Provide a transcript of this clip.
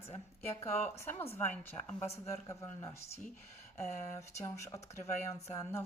Jako samozwańcza ambasadorka wolności, wciąż odkrywająca nowe